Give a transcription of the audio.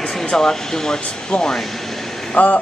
This means I'll have to do more exploring.